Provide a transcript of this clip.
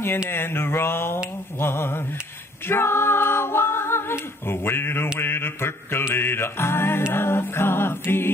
And a raw one. Draw one. Wait a percolator. I love coffee.